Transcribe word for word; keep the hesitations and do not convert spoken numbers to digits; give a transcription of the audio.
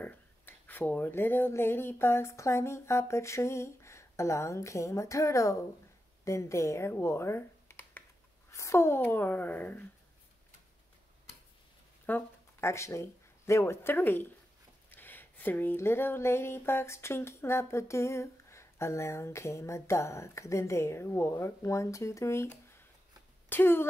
Four little ladybugs climbing up a tree. Along came a turtle. Then there were four. Oh, actually, there were three. Three little ladybugs drinking up a dew. Along came a duck. Then there were one, two, three, two.